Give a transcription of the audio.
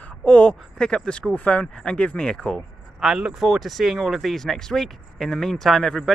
Or pick up the school phone and give me a call. I look forward to seeing all of these next week. In the meantime, everybody,